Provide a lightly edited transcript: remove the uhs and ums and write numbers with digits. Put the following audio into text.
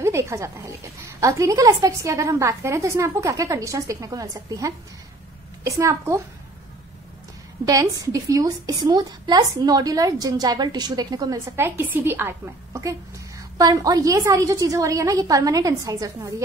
भी देखा जाता है। लेकिन क्लिनिकल एस्पेक्ट्स की अगर हम बात करें तो इसमें आपको क्या क्या कंडीशंस देखने को मिल सकती है। इसमें आपको dense, diffuse, smooth plus nodular gingival tissue देखने को मिल सकता है किसी भी आर्क में, ओके। और ये सारी जो चीजें हो रही है ना, ये परमानेंट इंसाइजर्स में हो रही है।